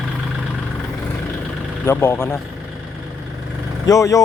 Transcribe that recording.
เดี๋ยวบอกกันนะ โยโย.